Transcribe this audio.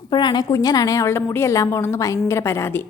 അപ്പോഴാണേ കുഞ്ഞനാണേ അവളുടെ മുടിയെല്ലാം പോകണമെന്ന് ഭയങ്കര പരാതി.